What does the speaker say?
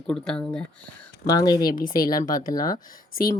கொடுத்தாங்கங்க. வாங்க இதை எப்படி செய்யலான்னு பார்த்துடலாம். சீம்.